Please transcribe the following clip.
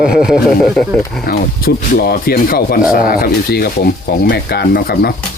เอาชุดหล่อเทียนเข้าพรรษาครับ FC ครับผมของแม่การเนาะครับเนาะ